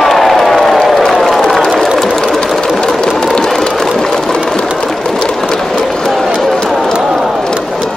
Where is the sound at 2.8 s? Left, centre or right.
Centre.